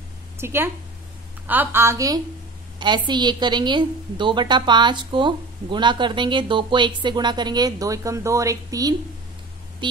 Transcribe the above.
ठीक है। अब आगे ऐसे ये करेंगे, 2/5 को गुणा कर देंगे, 2 को 1 से गुणा करेंगे, 2 एकम 2 और 1 3,